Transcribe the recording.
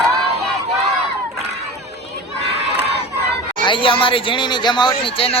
આજે અમારી ઝીણીની જમાવટની ચેનલ.